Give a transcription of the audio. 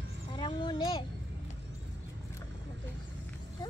Barang ngene.